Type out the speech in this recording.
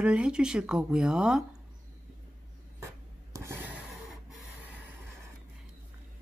해주실 거고요.